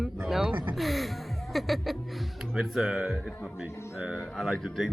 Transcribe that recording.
No. It's not me. I like the Danish.